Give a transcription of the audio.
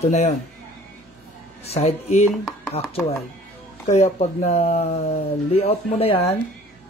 Ito na yon. Side in, actual. Kaya pag na layout mo na yan,